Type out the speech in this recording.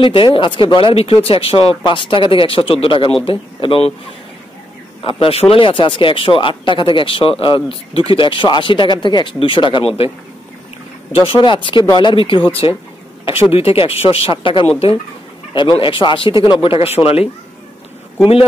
আজকে ব্রয়লার বিক্রি হচ্ছে 105 টাকা থেকে 114 টাকার মধ্যে এবং আপনার সোনালী আছে আজকে 108 টাকা থেকে 180 টাকার থেকে 200 টাকার মধ্যে। যশোরে আজকে ব্রয়লার বিক্রি হচ্ছে 102 থেকে 160 টাকার মধ্যে এবং 180 থেকে 90 টাকা সোনালী। কুমিল্লা।